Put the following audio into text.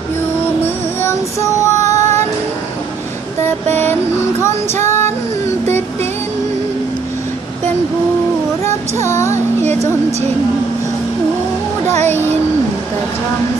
อยู่เมืองสวรรค์ แต่เป็นคนชั้นติดดิน เป็นผู้รับใช้จนชิน หูได้ยินแต่คำ